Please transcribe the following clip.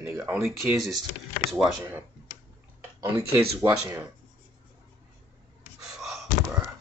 Nigga. Only kids is watching him. Only kids is watching him. Fuck, bro.